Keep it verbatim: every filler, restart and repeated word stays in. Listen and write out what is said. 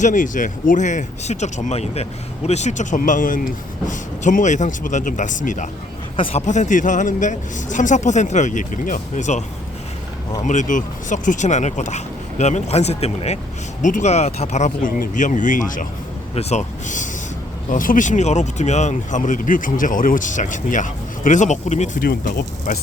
이제는 이제 올해 실적 전망인데 올해 실적 전망은 전문가 예상치보다는 좀 낮습니다. 한 사 퍼센트 이상 하는데 삼, 사 퍼센트라고 얘기했거든요. 그래서 어, 아무래도 썩 좋지는 않을 거다. 왜냐하면 관세 때문에 모두가 다 바라보고 있는 위험 요인이죠. 그래서 어, 소비 심리가 얼어붙으면 아무래도 미국 경제가 어려워지지 않겠느냐. 그래서 먹구름이 드리운다고 말씀.